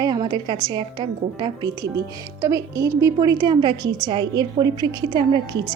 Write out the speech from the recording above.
আমাদের কাছে একটা গোটা পৃথিবী। তবে এর বিপরীতে আমরা কী চাই, এর পরিপ্রেক্ষিতে আমরা কী চাই?